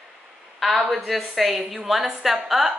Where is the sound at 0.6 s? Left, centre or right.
Centre.